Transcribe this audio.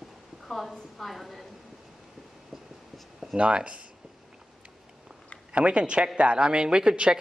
Cos pi on n. Nice. And we can check that. I mean, we could check